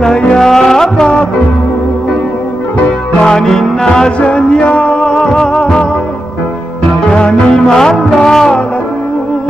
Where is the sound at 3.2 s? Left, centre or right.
Centre.